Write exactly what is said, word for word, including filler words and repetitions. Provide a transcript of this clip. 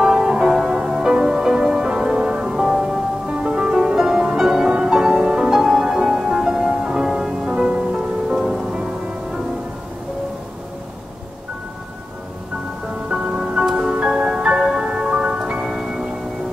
(no speech)